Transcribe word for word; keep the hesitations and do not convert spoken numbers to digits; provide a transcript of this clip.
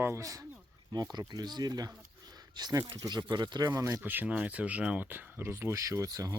Мокро плюзілля. Чесник тут уже перетриманий, починається вже от розлущуватися.